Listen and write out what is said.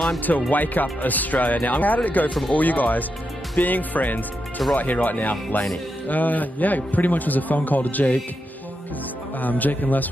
Time to wake up Australia now. How did it go from all you guys being friends to right here, right now, LANY? Yeah, it pretty much was a phone call to Jake. Jake and Les.